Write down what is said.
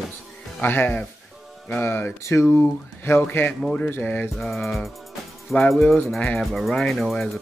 I have two Hellcat motors as flywheels, and I have a Rhino as a